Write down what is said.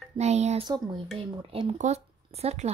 Nay shop mới về một em cốt rất là.